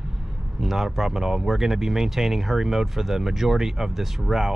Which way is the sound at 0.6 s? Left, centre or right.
Centre.